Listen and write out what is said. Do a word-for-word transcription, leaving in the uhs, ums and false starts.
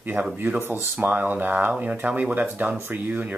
You have a beautiful smile now. You know, tell me what that's done for you and your